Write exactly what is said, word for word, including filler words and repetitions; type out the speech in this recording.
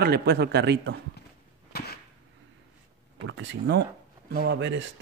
Pues al carrito, porque si no, no va a haber este.